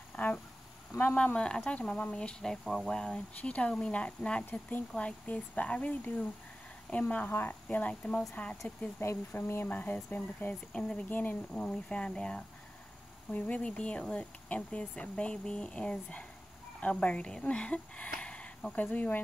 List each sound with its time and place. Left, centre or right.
0.1 s a sound: centre
1.1 s speech: centre
4.5 s speech: left
7.2 s speech: left
7.6 s speech: centre
9.0 s speech: left
9.7 s speech: left
10.7 s speech: centre
11.1 s a woman's voice: left